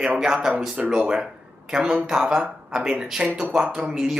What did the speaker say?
Erogata a un whistleblower, che ammontava a ben 104 milioni.